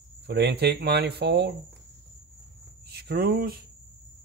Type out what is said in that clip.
For the intake manifold, screws.